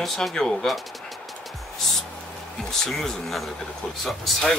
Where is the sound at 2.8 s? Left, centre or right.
Centre.